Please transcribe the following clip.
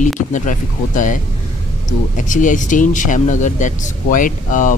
कितना ट्रैफिक होता है। तो actually I stay in Shyamnagar, that's quite.